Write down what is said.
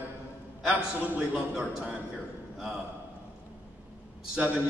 Absolutely loved our time here. 7